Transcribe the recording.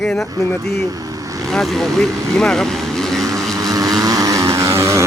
เคนะ1 นาที 56 วิดีมากครับ